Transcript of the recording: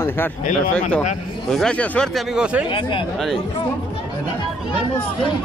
Manejar. Perfecto. Pues gracias, suerte, amigos, ¿eh? Gracias. Vale. Vemos que.